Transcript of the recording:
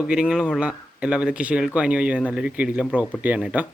സൗകര്യങ്ങളുമുള്ള എല്ലാവിധ കൃഷികൾക്കും അനുയോജ്യമായ നല്ലൊരു കിടിലം പ്രോപ്പർട്ടിയാണ് കേട്ടോ.